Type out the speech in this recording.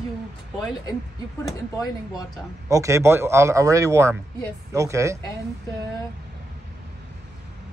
You boil and you put it in boiling water. Okay, already warm. Yes. Okay. And.